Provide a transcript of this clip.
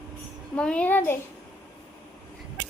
मम्मीला दे.